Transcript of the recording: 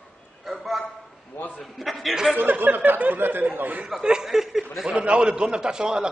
But موظف. بص قول الجملة بتاعته كلها تاني من الأول. بالنسبة لاعتراف إيه؟ قول له من أول الجملة بتاعته عشان هو قال لك.